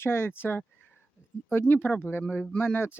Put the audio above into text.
Одні проблеми. В мене.